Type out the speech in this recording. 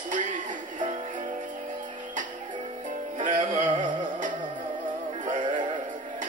Sweet, never let.